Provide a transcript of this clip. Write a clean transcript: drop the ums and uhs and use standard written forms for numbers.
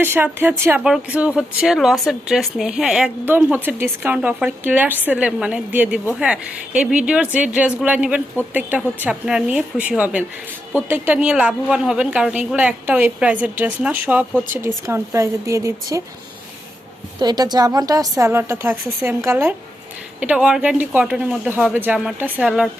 সাথে আছে আবারও কিছু হচ্ছে লসের ড্রেস নিয়ে। হ্যাঁ, একদম হচ্ছে discount offer clear সেলে মানে দিয়ে দিব। হ্যাঁ, এই ভিডিওর যে ড্রেসগুলো নেবেন প্রত্যেকটা হচ্ছে আপনারা নিয়ে খুশি হবেন, প্রত্যেকটা নিয়ে লাভবান হবেন, কারণ এগুলো একটাও এই প্রাইসের ড্রেস না, সব হচ্ছে ডিসকাউন্ট প্রাইসে দিয়ে দিচ্ছি। তো এটা জামাটা, স্যালোয়ারটা থাকছে সেম কালার, এটা অর্গানডি কটনের মধ্যে হবে জামাটা, স্যালোয়ার।